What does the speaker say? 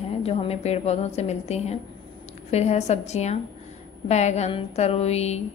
हैं जो हमें पेड़ पौधों से मिलती हैं। फिर है सब्जियां, बैगन, तरोई,